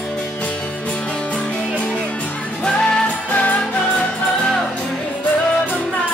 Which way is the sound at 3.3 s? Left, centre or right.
Left.